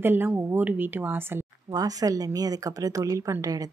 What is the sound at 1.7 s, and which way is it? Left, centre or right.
A woman's voice, right.